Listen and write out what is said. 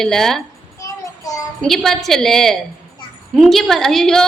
இல்லை, இங்கே பார்த்து சொல்லு. இங்கே பாரு. ஐயோ.